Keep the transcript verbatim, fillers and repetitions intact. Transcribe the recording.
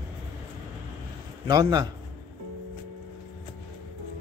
Nonna.